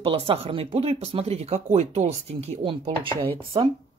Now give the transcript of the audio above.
Сахарной пудрой. Посмотрите, какой толстенький он получается.